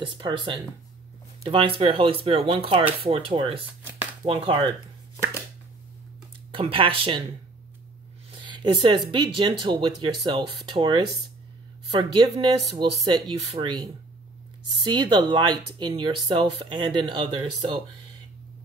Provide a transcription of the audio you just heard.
This person. Divine Spirit, Holy Spirit, one card for Taurus. One card. Compassion. It says, be gentle with yourself, Taurus. Forgiveness will set you free. See the light in yourself and in others. So